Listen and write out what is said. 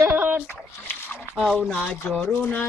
Au na joru na.